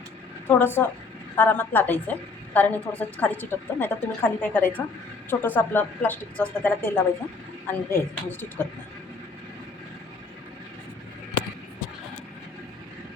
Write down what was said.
थोडंसं आरामात लाटायचं आहे, कारण हे थोडंसं खाली चिटकतं. नाहीतर तुम्ही खाली काय करायचं, छोटंसं आपलं प्लास्टिकचं असतं त्याला तेल लावायचं आणि घ्यायचं, म्हणजे चिटकत नाही.